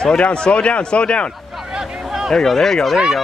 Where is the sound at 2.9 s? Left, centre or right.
Centre.